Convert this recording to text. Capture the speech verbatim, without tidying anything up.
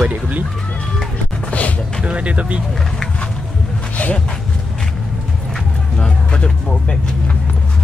Adik aku beli. Tu ada tepi. Ya. Nah, aku patut bawa bag.